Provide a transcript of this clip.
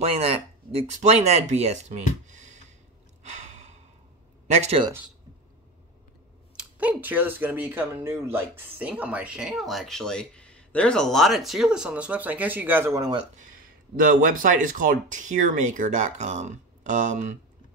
Explain that BS to me. Next tier list. I think tier list is going to become a new, like, thing on my channel, actually. There's a lot of tier lists on this website. In case you guys are wondering what the website is called, tiermaker.com.